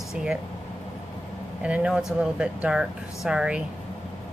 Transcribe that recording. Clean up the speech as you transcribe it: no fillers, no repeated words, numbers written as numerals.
See it. And I know it's a little bit dark, sorry.